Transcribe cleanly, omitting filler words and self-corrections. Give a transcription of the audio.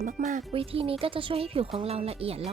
มากๆ วิธีนี้ก็จะช่วยให้ผิวของเราละเอียดแล้ว